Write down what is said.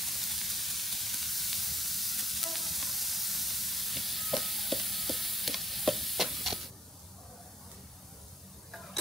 (no speech)